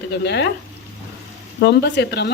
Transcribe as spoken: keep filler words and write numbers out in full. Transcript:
சேர்த்துக்கோங்க. ரொம்ப சேர்த்துறாம.